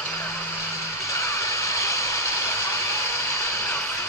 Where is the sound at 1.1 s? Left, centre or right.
Left.